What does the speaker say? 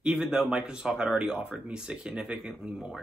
even though Microsoft had already offered me significantly more.